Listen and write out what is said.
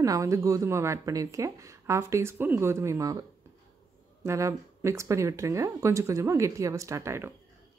நான் வந்து கோதுமை மாவு ஆட் பண்ணியிருக்கேன். 1/2 டீஸ்பூன் கோதுமை மாவு. நல்லா மிக்ஸ் பண்ணி விட்டுருங்க. கொஞ்சம் கொஞ்சமாக கெட்டியாக ஸ்டார்ட் ஆகிடும்.